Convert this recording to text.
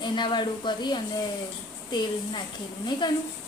એના વાળું કરી અને તેલ નાખેલું નહીં કાનું.